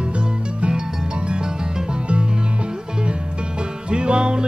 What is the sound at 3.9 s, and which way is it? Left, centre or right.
Music, right.